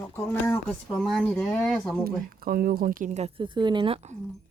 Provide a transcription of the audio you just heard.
ของหน้าเฮาก็สิประมาณนี้แหละสามุกเอ้ย ของอยู่ของกินก็คือๆเนี่ยเนาะ